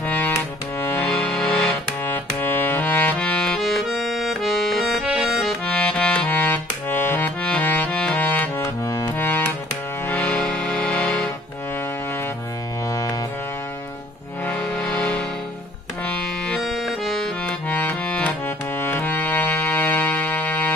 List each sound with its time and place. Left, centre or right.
0.0 s music: left
0.7 s music: left
1.0 s music: centre
2.0 s accordion: left; by 5.6 s centre
5.7 s accordion: centre; by 7.2 s left
7.4 s accordion: left
8.6 s music: left
9.2 s music: left
14.4 s music: left
16.5 s accordion: centre
17.6 s accordion: left
18.8 s music: left